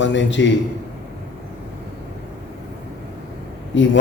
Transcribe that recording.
సంబంధించి ఈ.